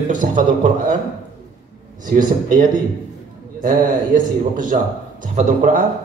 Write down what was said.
تحفظ القرآن؟ سي يوسف عيادي، ياسين وقجة تحفظ القرآن؟